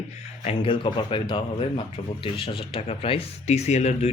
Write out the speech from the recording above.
Angle copper pipe দেওয়া হবে, মাত্র 32,000 টাকা প্রাইস। TCL এর দুই।